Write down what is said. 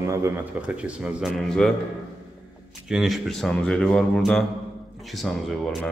Və mətbəxə keçməzdən öncə geniş bir sanuzeli var burada. İki sanuzel var.